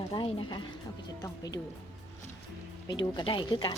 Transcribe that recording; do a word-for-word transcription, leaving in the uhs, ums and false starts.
ไร่นะคะเราก็จะต้องไปดู ไปดูก็ได้คือกัน